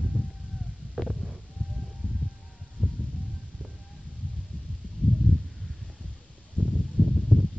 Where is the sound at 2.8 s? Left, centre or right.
Centre.